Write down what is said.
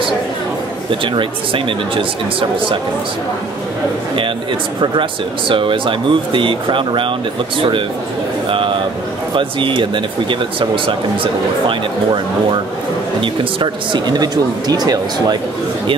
That generates the same images in several seconds. And it's progressive, so as I move the crown around, it looks sort of fuzzy, and then if we give it several seconds, it'll refine it more and more. And you can start to see individual details, like in